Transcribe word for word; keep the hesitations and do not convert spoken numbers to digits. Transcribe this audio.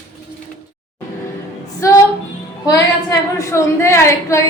So হয়ে গেছে এখন সন্ধে, আর একটু আগে।